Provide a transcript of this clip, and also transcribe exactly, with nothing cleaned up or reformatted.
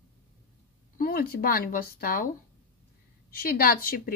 Mulți bani vă stau și dați și